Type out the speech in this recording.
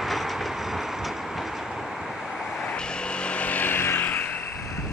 (no speech)